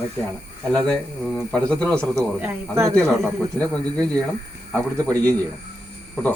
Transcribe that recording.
അതൊക്കെയാണ്. അല്ലാതെ പഠിത്തത്തിനുള്ള ശ്രദ്ധ കുറഞ്ഞു അത് പറ്റിയല്ല കേട്ടോ. കൊച്ചിനെ കൊഞ്ചിക്കുകയും ചെയ്യണം, ആ കൊടുത്ത് പഠിക്കുകയും ചെയ്യണം കേട്ടോ.